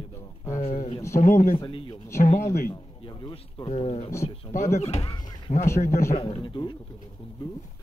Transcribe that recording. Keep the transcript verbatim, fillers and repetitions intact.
е, становлять чималий е, спадок нашої держави.